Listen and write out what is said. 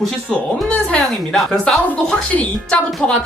보실 수 없는 사양입니다. 그래서 사운드도 확실히 입자부터가